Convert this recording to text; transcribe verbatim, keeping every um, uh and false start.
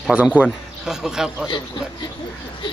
พอสมควร ครับพอสมควร